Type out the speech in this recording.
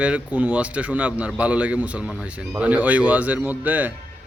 কোন ওয়াজটা শুনে আপনার ভালো লাগে মুসলমান হয়েছেন? মানে ওই ওয়াজের মধ্যে।